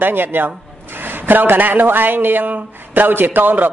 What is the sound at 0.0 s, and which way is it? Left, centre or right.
Speech, right.